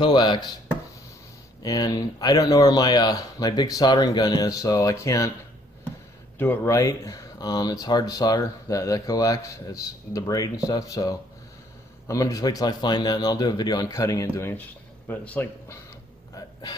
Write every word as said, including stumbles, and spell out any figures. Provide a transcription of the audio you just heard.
Coax, and I don't know where my uh, my big soldering gun is, so I can't do it right. Um, it's hard to solder that, that coax. It's the braid and stuff, so I'm gonna just wait till I find that, and I'll do a video on cutting and doing it. But it's like, I,